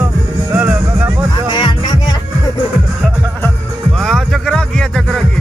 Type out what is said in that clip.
Lho, kok gak podo? Kakean. Wah, aja grogi, aja grogi.